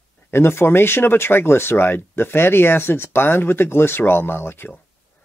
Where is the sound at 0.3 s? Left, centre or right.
Left.